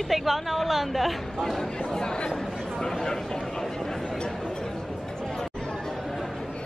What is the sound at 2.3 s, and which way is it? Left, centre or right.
Speech, centre.